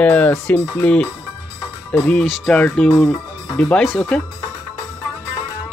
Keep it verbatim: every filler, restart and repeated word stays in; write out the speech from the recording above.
Uh, simply restart your device. Okay.